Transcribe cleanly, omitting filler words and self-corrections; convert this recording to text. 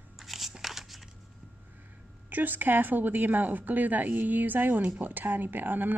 Just careful with the amount of glue that you use. I only put a tiny bit on. I'm